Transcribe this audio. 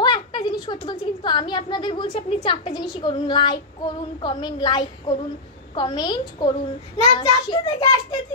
ও একটা জিনিস করতে বলছে, কিন্তু আমি আপনাদের বলছি আপনি চারটা জিনিসই করুন। লাইক করুন, কমেন্ট, লাইক করুন, কমেন্ট করুন। না, চারটে থেকে আসতে।